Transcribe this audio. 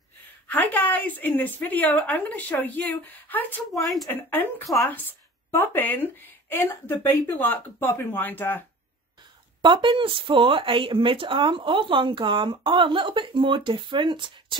Hi guys, in this video I'm going to show you how to wind an M-class bobbin in the Babylock bobbin winder. Bobbins for a mid-arm or long arm are a little bit more different to